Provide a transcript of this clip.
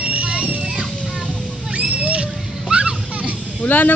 Wala na.